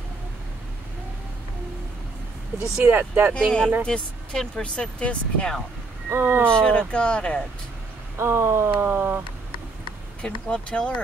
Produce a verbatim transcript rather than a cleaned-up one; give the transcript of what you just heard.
Did you see that, that thing on there? Hey, this ten percent discount. Oh. We should have got it. Oh. Can, well, tell her.